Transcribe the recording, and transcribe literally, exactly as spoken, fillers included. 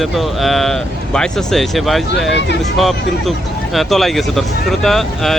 যত বাইস আছে সে বাইস কিন্তু সব কিন্তু তলায় গেছে। দর্শক শ্রোতা।